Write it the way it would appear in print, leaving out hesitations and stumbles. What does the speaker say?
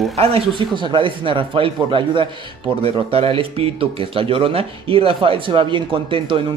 Ana y sus hijos agradecen a Rafael por la ayuda por derrotar al espíritu, que es la Llorona, y Rafael se va bien contento en un